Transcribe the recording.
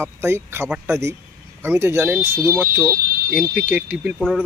সাপ্তাহিক খাবারটা দিই। আমি তো জানেন শুধুমাত্র এনপিকে 15।